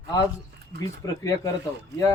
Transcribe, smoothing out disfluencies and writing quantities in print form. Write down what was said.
आज बीज प्रक्रिया करत आहोत. या.